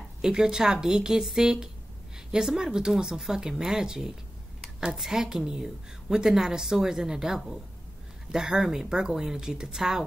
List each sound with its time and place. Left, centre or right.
0.2 s a woman's voice: centre